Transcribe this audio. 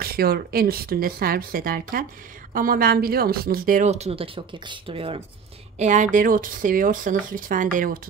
Yakışıyor en üstünde servis ederken. Ama ben biliyor musunuz dereotunu da çok yakıştırıyorum. Eğer dereotu seviyorsanız lütfen dereotu.